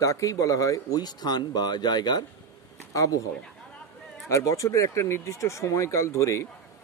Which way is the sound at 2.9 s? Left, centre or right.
Left.